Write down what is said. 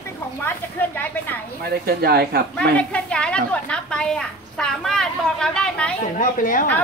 เป็นของวัดจะเคลื่อนย้ายไปไหน ไม่ได้เคลื่อนย้ายครับ ไม่ได้เคลื่อนย้ายแล้วตรวจนับไปอ่ะ สามารถบอกเราได้ไหม ส่งมอบไปแล้ว